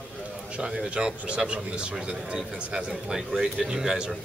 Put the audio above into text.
Sean, I think the general perception this year is that the defense hasn't played great, yet you guys are